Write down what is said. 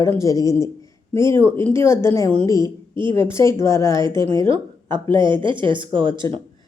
జరిగింది. మీరు ఇంటి వద్దనే ఉండి ఈ వెబ్సైట్ ద్వారా అయితే మీరు అప్లై అయితే చేసుకోవచ్చును.